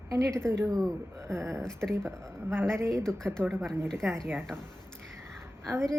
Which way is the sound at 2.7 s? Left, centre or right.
Right.